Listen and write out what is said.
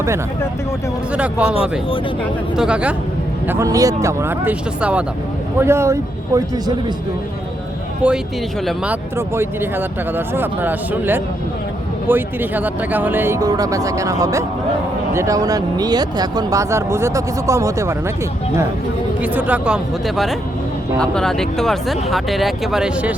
হবে না, কিছুটা কম হবে। তো কাকা, এখন নিয়ত কেমন? 38 তো চাওয়া দাম। ওইটা ওই 35 হলে বেশি দেবো। 35 হলে, মাত্র 35,000 টাকা। দর্শক আপনারা শুনলেন, 35,000 টাকা হলে এই গরুটা বেচা কেনা হবে, যেটা ওনার নিয়ত। এখন বাজার বুঝে তো কিছু কম হতে পারে নাকি? হ্যাঁ, কিছুটা কম হতে পারে। আপনারা দেখতে পাচ্ছেন হাটের একেবারে শেষ।